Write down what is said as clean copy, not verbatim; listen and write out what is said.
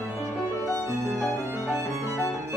(no speech)